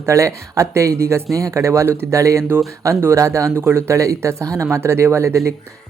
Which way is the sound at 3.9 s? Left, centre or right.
Right.